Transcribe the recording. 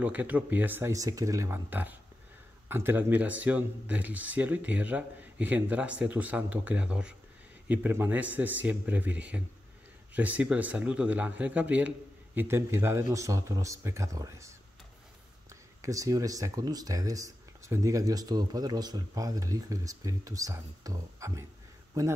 Que tropieza y se quiere levantar. Ante la admiración del cielo y tierra, engendraste a tu santo Creador y permaneces siempre virgen. Recibe el saludo del ángel Gabriel y ten piedad de nosotros, pecadores. Que el Señor esté con ustedes. Los bendiga Dios Todopoderoso, el Padre, el Hijo y el Espíritu Santo. Amén. Buenas.